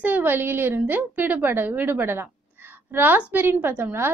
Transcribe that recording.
வலியிலிருந்து விடுபடலாம். ராஸ்பெரின்னு பார்த்தோம்னா